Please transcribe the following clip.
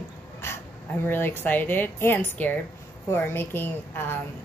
I'm really excited and scared for making